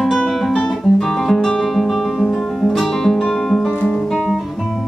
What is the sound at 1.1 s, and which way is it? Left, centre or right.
Guitar, centre.